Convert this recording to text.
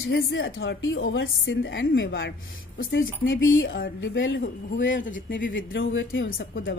His authority over Sindh and Mewar. उसने जितने भी रिबेल हुए, तो जितने भी विद्रोह हुए थे उन सबको दबा।